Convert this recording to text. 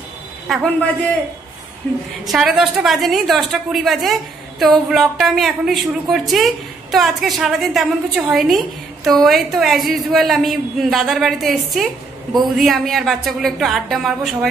এখন বাজে 10:30 বাজেনি, 10টা 20 বাজে। তো ব্লগটা আমি এখনই শুরু করছি। তো আজকে সারাদিন তেমন কিছু হয়নি। তো এই তো অ্যাজ ইউজুয়াল আমি দাদার বাড়িতে এসেছি, বৌদি আমি আর বাচ্চাগুলো একটু আড্ডা মারবো সবাই।